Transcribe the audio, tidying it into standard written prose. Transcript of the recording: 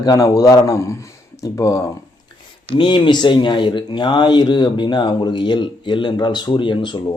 அதுக்கான உதாரணம் இப்போ மீமிசை ஞாயிறு. ஞாயிறு அப்படின்னா உங்களுக்கு எல், எல் என்றால் சூரியன் சொல்லுவோம்.